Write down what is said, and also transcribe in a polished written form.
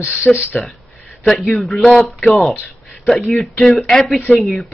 Sister, that you love God, that you do everything you